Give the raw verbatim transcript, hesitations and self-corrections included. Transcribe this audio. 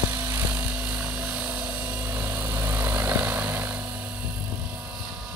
(no speech)